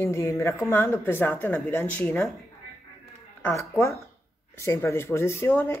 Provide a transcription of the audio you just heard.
Quindi mi raccomando, pesate una bilancina, acqua sempre a disposizione.